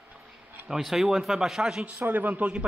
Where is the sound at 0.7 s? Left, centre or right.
Centre.